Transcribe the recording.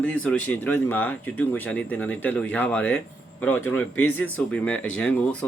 မသိဆိုလို့ရှိရင်ကျွန်တော်ဒီမှာ YouTube ငွေရှာနည်းသင်တန်းလေးတက်လို့ရပါတယ်အဲ့တော့ကျွန်တော် basic ဆိုပေမဲ့အရမ်းကို